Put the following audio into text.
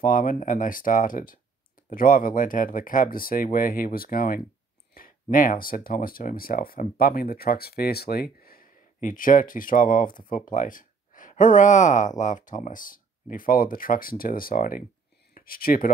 fireman, and they started. The driver leant out of the cab to see where he was going. "Now," said Thomas to himself, and bumping the trucks fiercely, he jerked his driver off the footplate. "Hurrah!" laughed Thomas, and he followed the trucks into the siding. "Stupid